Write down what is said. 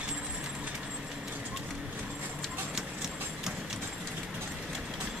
(no speech)